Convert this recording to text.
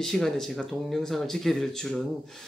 이 시간에 제가 동영상을 찍게 될 줄은.